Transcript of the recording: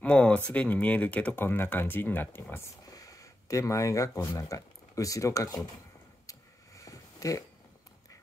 もうすでに見えるけど、こんな感じになっています。で、前がこんな感じ、後ろがこんで。